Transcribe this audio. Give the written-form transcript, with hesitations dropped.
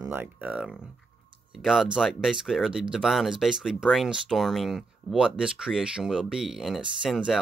Like, God's like basically, or the divine is basically brainstorming what this creation will be, and it sends out